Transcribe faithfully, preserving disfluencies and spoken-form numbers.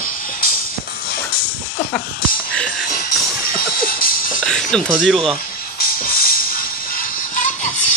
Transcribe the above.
좀 더 뒤로 가.